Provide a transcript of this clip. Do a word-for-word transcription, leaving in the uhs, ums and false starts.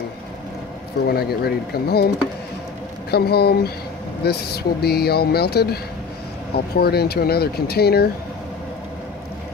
For when I get ready to come home. Come home, this will be all melted. I'll pour it into another container.